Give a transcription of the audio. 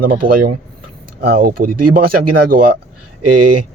Naman po kayong upo dito. Iba kasi ang ginagawa, eh,